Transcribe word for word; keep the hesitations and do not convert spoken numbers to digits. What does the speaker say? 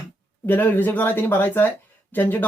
गेल्या वेळी रिजेक्ट झाला त्यांनी भरायचा आहे. ज्यांचे.